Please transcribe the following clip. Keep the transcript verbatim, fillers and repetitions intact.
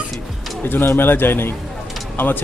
এই জন্য আর মেলায় যাই নাই। আমার।